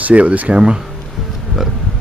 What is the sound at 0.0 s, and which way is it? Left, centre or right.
Speech, right.